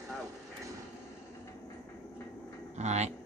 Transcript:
Out. Alright.